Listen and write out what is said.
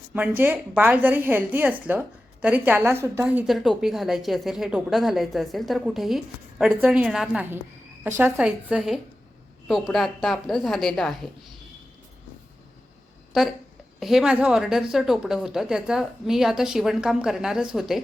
म्हणजे बाळ जरी हेल्दी असलं तरी त्यालासुद्धा ही जर टोपी घालायची असेल, हे टोपडं घालायचं असेल तर कुठेही अडचण येणार नाही. अशा साईजचं हे टोपडं आत्ता आपलं झालेलं आहे. तर हे माझं ऑर्डरचं टोपडं होतं, त्याचं मी आता शिवणकाम करणारच होते.